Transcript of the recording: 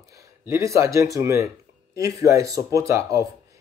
Ladies and gentlemen, if you are a supporter of